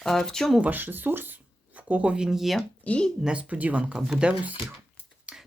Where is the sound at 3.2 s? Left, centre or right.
Right.